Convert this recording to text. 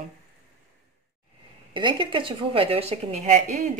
إذا كيف كتشوفوا فهذا هو الشكل النهائي.